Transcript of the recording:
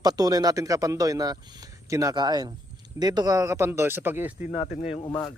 Patunay natin, Kapandoy, na kinakain. Dito, Kapandoy, sa pag-i-SD natin ngayong umaga.